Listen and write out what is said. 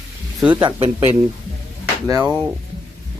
ซื้อจากเป็นๆแล้ว